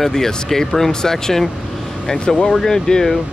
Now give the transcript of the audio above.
The escape room section. And so what we're gonna do